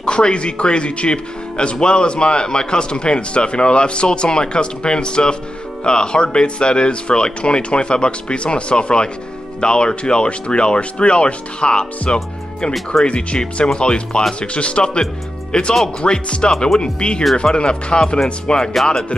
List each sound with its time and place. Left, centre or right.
0.0 s speech: left
15.5 s speech: left
16.5 s speech: centre
16.8 s speech: left